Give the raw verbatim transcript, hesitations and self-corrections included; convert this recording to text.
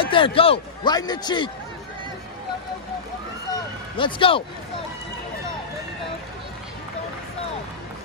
Right there, go. Right in the cheek. Let's go.